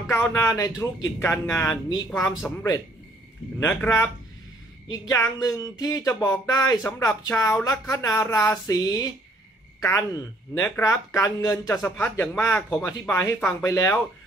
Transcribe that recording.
ก้าวหน้าในธุรกิจการงานมีความสำเร็จ นะครับ อีกอย่างหนึ่งที่จะบอกได้สำหรับชาวลัคนาราศี กันนะครับการเงินจะสะพัดอย่างมากผมอธิบายให้ฟังไปแล้ว